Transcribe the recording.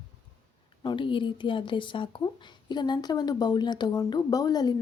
ನೋಡಿ, ಈ ರೀತಿ ಆದರೆ ಸಾಕು. ಈಗ ನಂತರ ಒಂದು ಬೌಲ್ನ ತಗೊಂಡು ಬೌಲಲ್ಲಿ.